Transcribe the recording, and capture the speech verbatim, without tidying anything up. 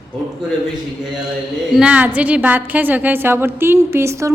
হুট করে বেশি খেয়ে লাইলে। না, যেটি ভাত খাইছো খাইছো, আবার তিন পিস তোর।